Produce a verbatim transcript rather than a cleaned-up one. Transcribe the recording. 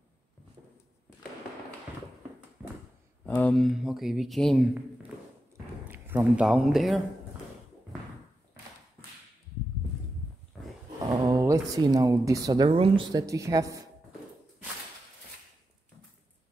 Um, okay, we came from down there. Uh, let's see now these other rooms that we have.